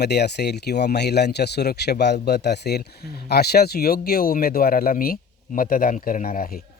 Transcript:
मध्ये असेल किंवा महिलांच्या सुरक्षेबाबत असेल, अशाच योग्य उमेदवाराला मी मतदान करणार आहे.